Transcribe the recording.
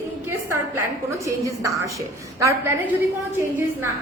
In case তার plan কোনো changes না আসে, তার প্ল্যানে যদি কোনো চেঞ্জেস না।